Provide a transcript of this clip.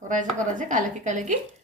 കുറേശ്ശെ കുറേശ്ശെ കലക്കി കലക്കി.